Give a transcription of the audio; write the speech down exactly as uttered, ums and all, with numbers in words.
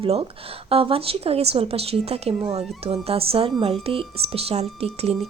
Vlog. ವಂಶಿಕಾಗೆ ಸ್ವಲ್ಪ ಶೀತ ಕೆಮ್ಮು ಆಗಿತ್ತು ಅಂತ sir multi speciality clinic.